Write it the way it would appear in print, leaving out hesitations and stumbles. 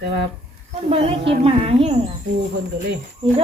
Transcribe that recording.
แต่ว่า คนเบิ่งในคลิปมหาเฮงน่ะ ปูเพิ่นก็เลย นี่เด